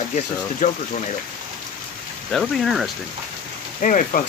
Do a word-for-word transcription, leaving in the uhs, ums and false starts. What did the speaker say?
So I guess it's the Joker tornado. That'll be interesting. Anyway, folks.